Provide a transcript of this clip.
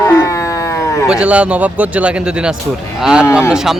উপজেলা নবাবগঞ্জ, জেলা কিন্তু দিনাজপুর। আর আমরা সামনে।